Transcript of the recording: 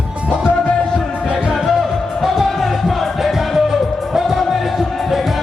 ও গণেশ উল্টে গেল, ও গণেশ পাল্টে গেল, ও গণেশ উল্টে গেল।